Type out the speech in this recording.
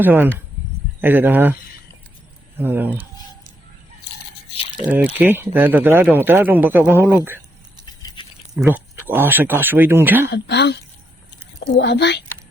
Saman. Ay, sa ha. Ano daw? Okay, tara, tara dong, tara dong, baka mahulog. Look, asa kasway dong dyan. Abang. Ku abay.